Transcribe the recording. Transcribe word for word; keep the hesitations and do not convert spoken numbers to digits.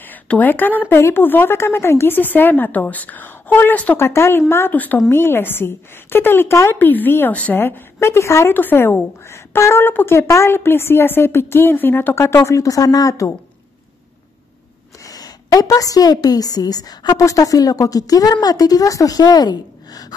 Του έκαναν περίπου δώδεκα μεταγγίσεις αίματος, όλες στο κατάλημά του στο Μίλεσι, και τελικά επιβίωσε με τη χάρη του Θεού, παρόλο που και πάλι πλησίασε επικίνδυνα το κατόφλι του θανάτου. Έπασχε επίσης από σταφυλοκοκκική δερματίτιδα στο χέρι.